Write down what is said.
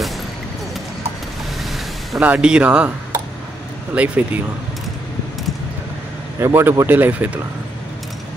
நல்லா அடிக்கிறான். Life ஏற்றிக்கலாம். Emote போட்டு லைஃப் ஏற்றலாம்.